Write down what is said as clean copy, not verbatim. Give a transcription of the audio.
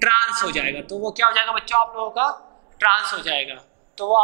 Trans हो जाएगा। तो वो क्या हो जाएगा बच्चों आप लोगों का, ट्रांस हो जाएगा। तो वो।